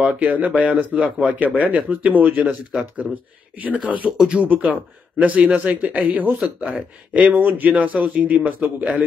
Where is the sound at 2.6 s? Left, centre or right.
Right.